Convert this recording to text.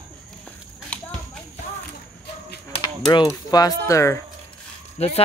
Bro, faster. The